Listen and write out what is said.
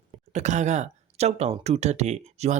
တခါကကျောက်တောင်ထူထပ်တဲ့ရွာ။